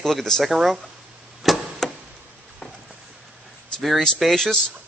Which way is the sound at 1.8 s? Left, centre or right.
Centre.